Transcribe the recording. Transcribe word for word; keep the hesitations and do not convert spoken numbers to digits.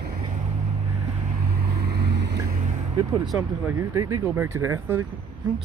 They put it something like they, they go back to the athletic roots.